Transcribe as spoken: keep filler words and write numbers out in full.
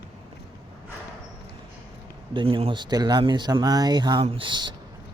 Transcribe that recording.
Doon yung hostel namin sa may Hams.